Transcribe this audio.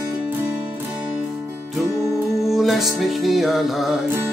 Du lässt mich nie allein.